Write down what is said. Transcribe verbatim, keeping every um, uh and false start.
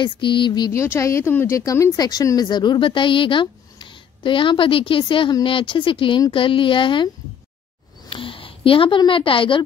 इसकी वीडियो चाहिए तो मुझे कमेंट सेक्शन में ज़रूर बताइएगा। तो यहाँ पर देखिए इसे हमने अच्छे से क्लीन कर लिया है। यहाँ पर मैं टाइगर।